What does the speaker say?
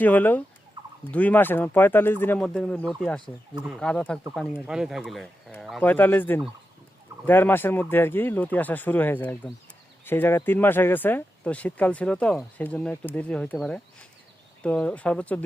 হলেও 2 মাসের মানে 45 দিনের মধ্যে কিন্তু লতি আসে, যদি কাদা থাকতো পানি আর কি। পানি থাকিলে, হ্যাঁ, 45 দিন, 1.5 মাসের মধ্যে আর কি লতি আসা শুরু হয়ে যায় একদম। সেই জায়গায় 3 মাস হয়ে গেছে, তো শীতকাল ছিল তো সেই জন্য একটু দেরি হইতে পারে। তো সর্বোচ্চ।